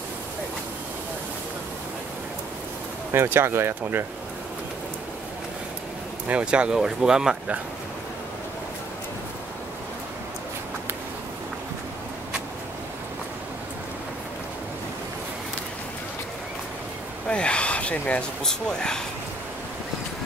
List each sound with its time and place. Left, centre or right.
3.1 s speech: right
6.2 s speech: centre
17.3 s a sound: centre
18.4 s speech: centre